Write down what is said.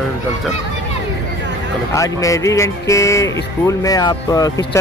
Agriculture. आज मेहदीगंज के school में आप किस तरह